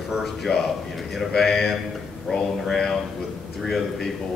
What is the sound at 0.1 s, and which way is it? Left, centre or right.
A man's voice, centre.